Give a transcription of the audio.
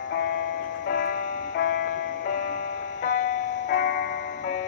(no speech)